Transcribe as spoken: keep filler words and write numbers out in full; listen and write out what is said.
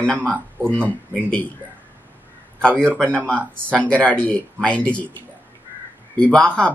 പൊന്നമ്മ ഒന്നും മിണ്ടിയില്ല. കവിയൂർ പൊന്നമ്മ ശങ്കരാടിയെ മൈൻഡ് ചെയ്തില്ല. വിവാഹ.